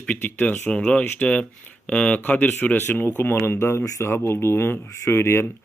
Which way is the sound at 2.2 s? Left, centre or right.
Left.